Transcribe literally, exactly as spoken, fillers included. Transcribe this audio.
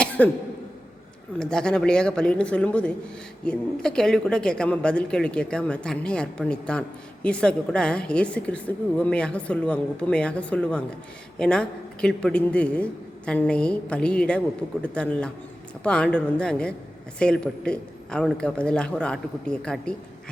அவனை தகன பலியாக பலின்னு சொல்லும்போது எந்த கேள்வி கூட கேட்காம, பதில் கேள்வி கேட்காம தன்னை அர்ப்பணித்தான். ஈசாக்கு கூட இயேசு கிறிஸ்துக்கு உவமையாக சொல்லுவாங்க, உப்புமையாக சொல்லுவாங்க. ஏன்னா கீழ்ப்படிந்து தன்னை பலியிட ஒப்பு கொடுத்தான்லாம். அப்போ ஆண்டவர் வந்து அங்கே செயல்பட்டு அவனுக்கு பதிலாக ஒரு ஆட்டுக்குட்டியை காட்டி.